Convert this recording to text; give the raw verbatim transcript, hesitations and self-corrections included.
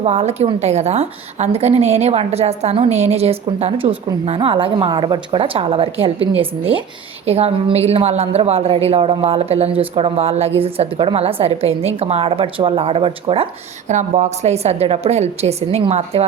వాళ్ళకి ఉంటాయి కదా. అందుకని నేనే వంట చేస్తాను, నేనే చేసుకుంటాను, చూసుకుంటున్నాను. అలాగే మా ఆడపడుచు కూడా చాలా వరకు హెల్పింగ్ చేసింది. ఇక మిగిలిన వాళ్ళందరూ వాళ్ళు రెడీలు అవ్వడం, వాళ్ళ పిల్లల్ని చూసుకోవడం, వాళ్ళ లగేజ్ సర్దుకోవడం అలా సరిపోయింది. ఇంకా మా ఆడపడుచు వాళ్ళ ఆడపడుచు కూడా నా బాక్స్లో అవి సర్దేటప్పుడు హెల్ప్ చేసింది. ఇంక మా అత్తయ్య.